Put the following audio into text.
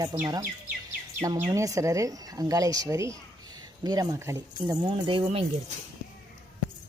வேப்ப மரம், நம்ம முனீஸ்வரர், அங்காளேஸ்வரி, வீரமாகாளி, இந்த 3 தெய்வமும் இங்கே இருக்குது.